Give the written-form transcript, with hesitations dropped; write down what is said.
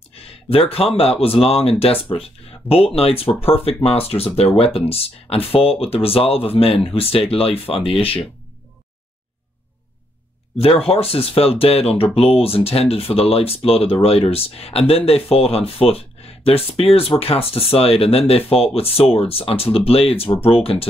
Their combat was long and desperate. Both knights were perfect masters of their weapons, and fought with the resolve of men who staked life on the issue. Their horses fell dead under blows intended for the life's blood of the riders, and then they fought on foot. Their spears were cast aside, and then they fought with swords until the blades were broken to